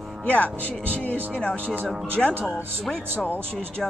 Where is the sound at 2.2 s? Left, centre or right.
Centre.